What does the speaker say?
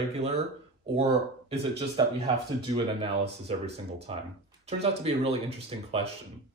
Regular, or is it just that we have to do an analysis every single time? Turns out to be a really interesting question.